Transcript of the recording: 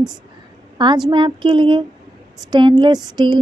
आज मैं आपके लिए स्टेनलेस स्टील।